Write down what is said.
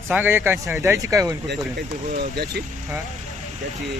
सांगा, एक काय सांगा, द्यायची काय होईल कुठपर्यंत? द्यायची. हा. त्याची.